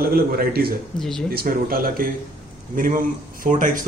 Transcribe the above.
अलग अलग वैरायटीज है। जी। इसमें रोटाला के मिनिमम 4 टाइप्स।